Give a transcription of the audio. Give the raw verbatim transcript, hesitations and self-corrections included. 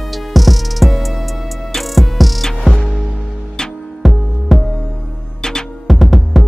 (no speech)